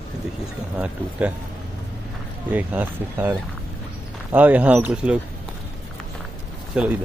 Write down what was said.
देखिए इसका हाथ टूटा है, एक हाथ से खा रहा। आओ यहाँ कुछ लोग, चलो इधर।